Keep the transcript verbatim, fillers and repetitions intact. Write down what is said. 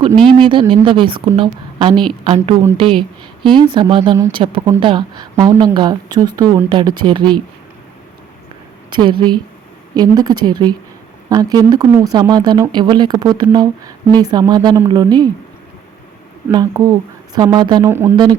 నీ మీద నింద వేసుకున్నావు అని అంటూ ఉంటే ఏం సమాధానం చెప్పకుండా మౌనంగా చూస్తూ ఉంటాడు చెర్రీ. చెర్రీ, ఎందుకు చెర్రీ, నాకెందుకు నువ్వు సమాధానం ఇవ్వలేకపోతున్నావు? నీ సమాధానంలోనే నాకు సమాధానం ఉందని.